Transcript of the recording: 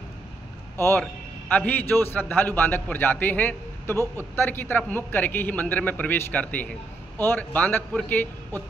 और अभी जो श्रद्धालु बांदकपुर जाते हैं तो वो उत्तर की तरफ मुख करके ही मंदिर में प्रवेश करते हैं और बांदकपुर के उत्तर